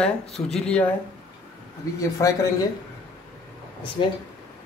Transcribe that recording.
है, सूजी लिया है, अभी ये फ्राई करेंगे इसमें।